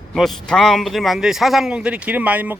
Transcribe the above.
뭐 당황한 분들이 많은데 사상공들이 기름 많이 먹.